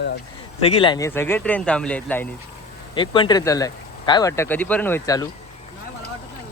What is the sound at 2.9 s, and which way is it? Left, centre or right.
Speech, centre.